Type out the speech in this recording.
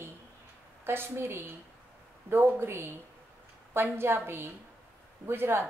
Kashmiri, Dogri, Punjabi, Gujarati.